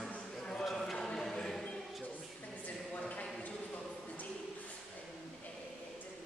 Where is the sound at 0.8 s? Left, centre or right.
Centre.